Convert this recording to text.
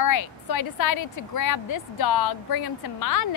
All right, so I decided to grab this dog, bring him to my